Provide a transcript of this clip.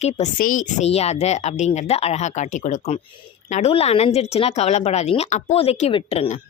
இப்போ செய், செய்யாத அப்படிங்கிறத அழகாக காட்டி கொடுக்கும். நடுவில் அணைஞ்சிருச்சுன்னா கவலைப்படாதீங்க, அப்போதைக்கு விட்டுருங்க.